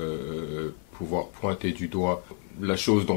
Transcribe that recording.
pouvoir pointer du doigt la chose dont